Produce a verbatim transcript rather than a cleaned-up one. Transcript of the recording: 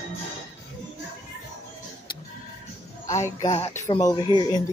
I got from over here in the